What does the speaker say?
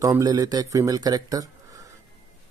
तो हम ले लेते हैं एक फीमेल कैरेक्टर।